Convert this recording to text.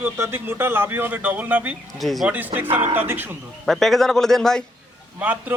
অত্যাধিক মোটা, লাভি হবে ডবল নাভি, জি। বডি স্ট্রাকচার অত্যাধিক সুন্দর। ভাই, প্যাকেজ জানা বলে দেন ভাই। মাত্র।